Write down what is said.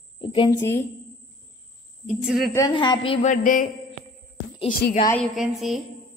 You can see it's written happy birthday Ishika. You can see.